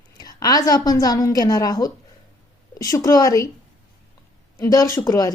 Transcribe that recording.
आज आपण जाणून घेणार आहोत शुक्रवारी, दर शुक्रवारी.